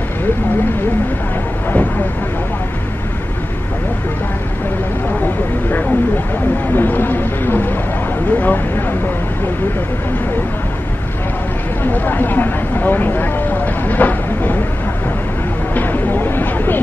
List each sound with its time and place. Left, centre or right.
6.7 s speech: left
11.8 s speech: left
15.7 s a sound: left